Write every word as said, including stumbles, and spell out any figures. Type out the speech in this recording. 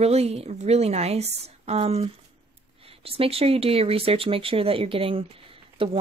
Really, really nice. Um, just make sure you do your research, make sure that you're getting the one.